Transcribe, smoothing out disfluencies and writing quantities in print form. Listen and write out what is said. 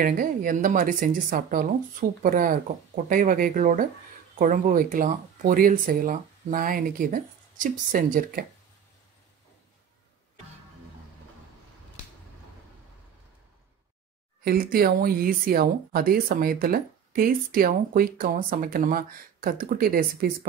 கிழங்கு எந்த மாதிரி செஞ்சு சாப்பிட்டாலும் சூப்பராக இருக்கும். கொட்டை வகைகளோட குழம்பு வைக்கலாம், பொரியல் செய்யலாம். நான் இன்றைக்கி இதை சிப்ஸ் செஞ்சுருக்கேன். ஹெல்த்தியாகவும் ஈஸியாகவும் அதே சமயத்தில் டேஸ்டியாகவும் குயிக்காகவும் சமைக்கணுமா? கத்துக்குட்டி ரெசிபிஸ்.